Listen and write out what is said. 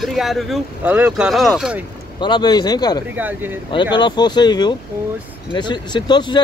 Obrigado, viu? Valeu, cara. Ó, parabéns, hein, cara. Obrigado, guerreiro. Valeu pela força aí, viu? Se todos fizerem.